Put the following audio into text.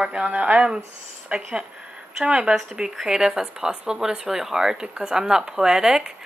Working on it. I can't, I'm trying my best to be creative as possible, but it's really hard because I'm not poetic.